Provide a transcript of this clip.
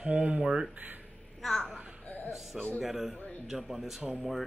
Homework. So we gotta jump on this homework.